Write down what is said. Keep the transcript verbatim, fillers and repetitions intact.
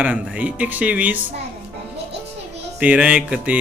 बारा एकशे वीस. बारा दहा एकशे वीस. तेरा एक.